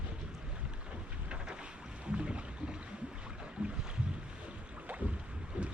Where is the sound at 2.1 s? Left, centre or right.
Right.